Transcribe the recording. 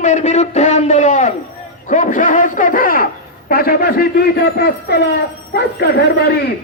বিরুদ্ধে আন্দোলন। খুব সহজ কথা। পাশাপাশি দুইটা পাঁচতলা 5 কাঠার বাড়ি।